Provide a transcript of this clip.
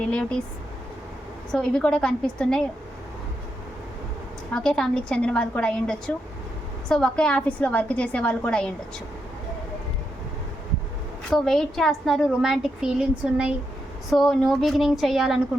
Relatives. So ఇవి కూడా కనిపిస్తున్నాయి. ఒకే ఫ్యామిలీకి చెందిన వాళ్ళు కూడా అయి ఉండొచ్చు. సో ఒకే ఆఫీస్లో వర్క్ చేసే వాళ్ళు కూడా అయి ఉండొచ్చు. సో వెయిట్ చేస్తున్నారు, రొమాంటిక్ ఫీలింగ్స్ ఉన్నాయి. So new beginning చేయాలనుకుంటున్నారు.